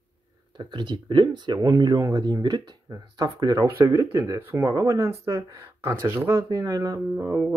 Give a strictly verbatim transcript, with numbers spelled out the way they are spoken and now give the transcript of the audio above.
Так, кредит білеміз, иә, он миллионға дейін береді. Ставкалар ауыса береді енді, суммаға байланысты, қанша жылға дейін алуға.